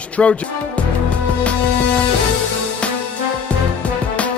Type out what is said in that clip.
Trojan.